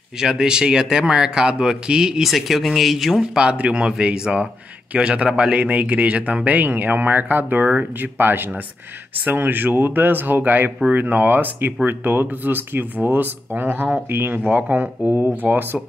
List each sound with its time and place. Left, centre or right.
0.2 s speech: centre
2.2 s speech: centre
3.2 s speech: centre; by 14.4 s right
14.5 s speech: right